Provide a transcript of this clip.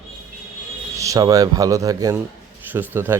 সবাই ভালো থাকেন, সুস্থ থাকেন।